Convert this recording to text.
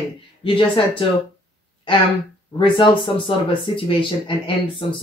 You just had to resolve some sort of a situation and end some